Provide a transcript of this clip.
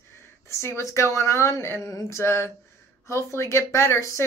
to see what's going on and hopefully get better soon.